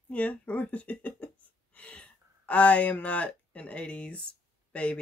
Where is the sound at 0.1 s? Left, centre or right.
Centre.